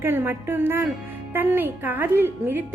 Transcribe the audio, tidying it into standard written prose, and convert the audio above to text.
மட்டும்தான் தன்னை காலில் மிதித்த.